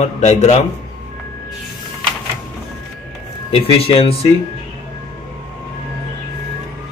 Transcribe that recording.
Diagram, efficiency.